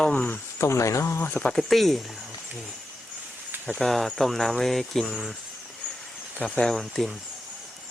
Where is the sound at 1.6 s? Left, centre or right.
Centre.